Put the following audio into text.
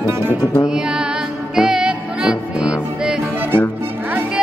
Decían que tú naciste.